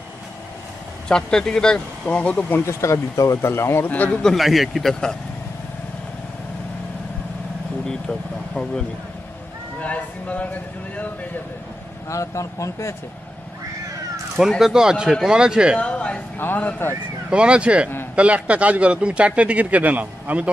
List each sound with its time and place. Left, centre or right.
1.0 s speech: centre
2.6 s speech: left
3.9 s a man's voice: left
4.2 s speech: centre
7.8 s speech: centre
9.8 s speech: centre
12.1 s speech: left
14.6 s speech: centre
15.8 s speech: centre
16.3 s a man's voice: left
17.3 s speech: centre